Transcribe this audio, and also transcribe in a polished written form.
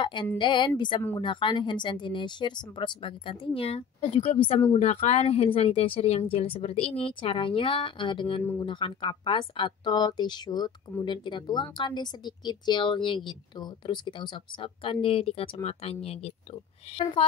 And then bisa menggunakan hand sanitizer semprot sebagai gantinya. Kita juga bisa menggunakan hand sanitizer yang gel seperti ini. Caranya dengan menggunakan kapas atau tisu, kemudian kita tuangkan deh sedikit gelnya gitu. Terus kita usap-usapkan deh di kacamatanya gitu.